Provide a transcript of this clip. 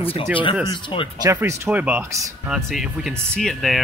We can deal with this. Jeffrey's Toy Box. Jeffrey's Toy Box. Let's see if we can see it there.